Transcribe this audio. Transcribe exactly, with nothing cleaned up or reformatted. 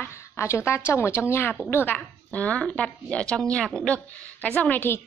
À, chúng ta trồng ở trong nhà cũng được ạ. Đó, đặt ở trong nhà cũng được. Cái dòng này thì